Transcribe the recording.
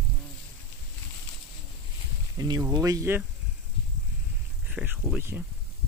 Een nieuw holletje. Vers holletje.